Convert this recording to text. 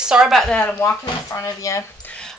Sorry about that. I'm walking in front of you.